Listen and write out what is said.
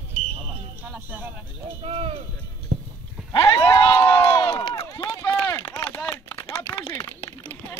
Hästi! Super! Ja püsib!